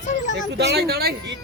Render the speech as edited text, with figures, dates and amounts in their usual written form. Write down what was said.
একটু দাঁড়াই দাঁড়াই।